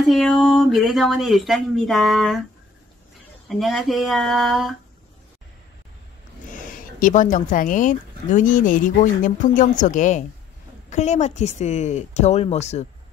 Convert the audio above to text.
안녕하세요. 미래정원의 일상입니다. 안녕하세요. 이번 영상은 눈이 내리고 있는 풍경 속에 클레마티스 겨울 모습.